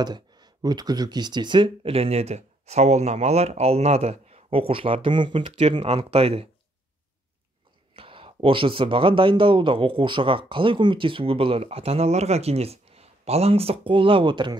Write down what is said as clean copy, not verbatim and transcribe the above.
Өткізу кестесі ілінеді, сауалнамалар алынады, оқушылардың мүмкіндіктерін анықтайды. ОШСБ-ға дайындалуда оқушыға қалай көмектесуге болады? Ата-аналарға кеңес: балаңызды қолдап отырыңыз.